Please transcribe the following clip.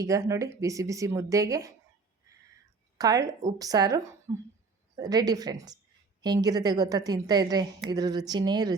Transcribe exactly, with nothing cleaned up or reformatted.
ಈಗ ನೋಡಿ, ಬಿಸಿ ಬಿಸಿ ಮುದ್ದೆಗೆ ಕಾಳು ಉಪ್ಸಾರು ರೆಡಿ ಫ್ರೆಂಡ್ಸ್. ಹೆಂಗಿರುತ್ತೆ ಗೊತ್ತಾ ತಿಂತಾಯಿದ್ರೆ? ಇದ್ರ ರುಚಿನೇ ರುಚಿ.